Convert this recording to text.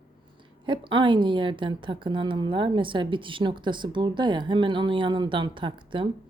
Hep aynı yerden takın hanımlar. Mesela bitiş noktası burada ya, hemen onun yanından taktım.